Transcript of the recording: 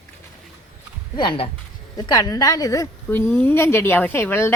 ഇത് കണ്ടോ, ഇത് കണ്ടാലിത് കുഞ്ഞൻ ചെടിയാണ്. പക്ഷെ ഇവളുടെ